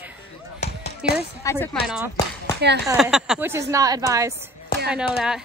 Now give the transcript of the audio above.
Yours? I took mine off. Yeah. Which is not advised. Yeah. I know that.